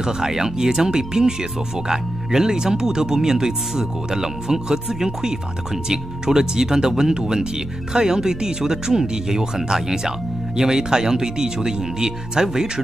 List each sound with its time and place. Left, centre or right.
0.0 s speech: centre